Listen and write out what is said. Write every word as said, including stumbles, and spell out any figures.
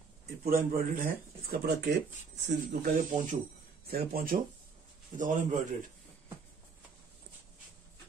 ये पूरा एम्ब्रॉयडर्ड है, इसका पूरा cap look like poncho, poncho with all embroidered.